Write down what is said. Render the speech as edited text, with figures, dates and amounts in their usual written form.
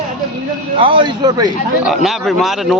આવો ઈશ્વરભાઈ. ના ભાઈ, મારે નો.